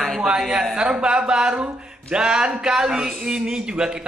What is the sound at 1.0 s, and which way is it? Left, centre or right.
A man's voice, right.